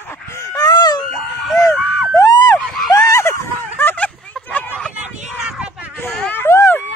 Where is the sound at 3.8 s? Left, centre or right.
Left.